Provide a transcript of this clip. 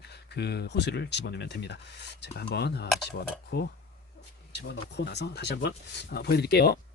그 호스를 집어넣으면 됩니다. 제가 한번 집어넣고 나서 다시 한번 보여드릴게요.